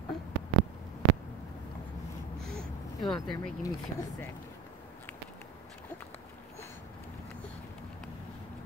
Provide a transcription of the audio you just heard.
Oh, they're making me feel sick.